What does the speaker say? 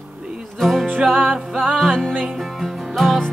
Please don't try to find me. Lost.